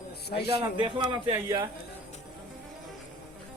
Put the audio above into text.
আইলা না, দেখলা না তে আইয়া।